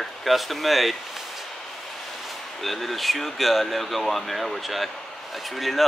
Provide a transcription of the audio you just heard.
Custom made with a little Schuga logo on there, which I truly love.